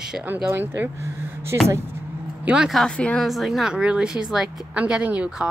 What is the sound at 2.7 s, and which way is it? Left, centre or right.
A woman's voice, centre.